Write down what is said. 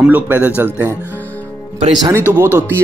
हम लोग पैदल चलते हैं। परेशानी तो बहुत होती है।